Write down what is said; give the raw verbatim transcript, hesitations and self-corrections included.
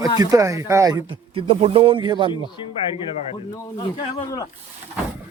तिथं आहे हा, इथं तिथं पुढं होऊन घे बांधवा. शिंग बाहेर गेलं बघा.